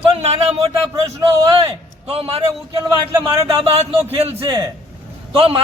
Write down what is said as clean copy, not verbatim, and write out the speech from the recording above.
પણ નાના મોટા પ્રશ્નો હોય તો મારે ઉકેલવા એટલે મારે ડાબા હાથનો ખેલ છે. તો.